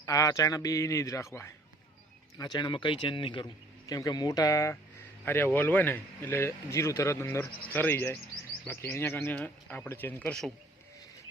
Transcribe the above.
આ ચાયણા બે નહીં જ રાખવા. આ ચાયણામાં કંઈ ચેન્જ નહીં કરવું, કેમ કે મોટા આર્યા હોલ હોય ને એટલે જીરું તરત અંદર સરી જાય. બાકી અહીંયા કને આપણે ચેન્જ કરશું.